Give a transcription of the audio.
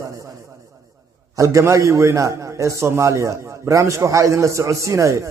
halgamaagii weynaa ee Soomaaliya. Barnaamijka waxaa idinla socodsiinaya.